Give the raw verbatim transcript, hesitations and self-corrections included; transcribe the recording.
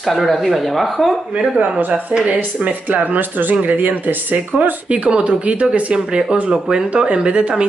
Calor arriba y abajo. Lo primero que vamos a hacer es mezclar nuestros ingredientes secos y, como truquito que siempre os lo cuento, en vez de tamizar